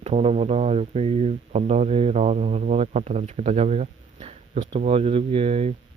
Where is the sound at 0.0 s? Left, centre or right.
Right.